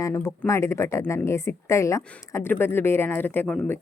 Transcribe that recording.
ನಾನು ಬುಕ್ ಮಾಡಿದ್ದೆ, ಬಟ್ ಅದು ನನಗೆ ಸಿಗ್ತಾ ಇಲ್ಲ. ಅದ್ರ ಬದಲು ಬೇರೆ ಏನಾದರೂ ತಗೊಂಡು.